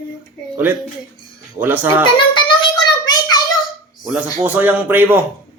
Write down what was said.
Ulit. Wala sa Tanong-tanongin ko lang, pray tayo. Wala sa puso yung pray mo.